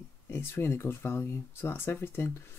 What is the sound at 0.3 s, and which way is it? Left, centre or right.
Speech, left.